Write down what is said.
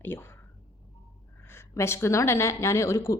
അയ്യോ, വിശക്കുന്നതുകൊണ്ട് തന്നെ ഞാൻ ഒരു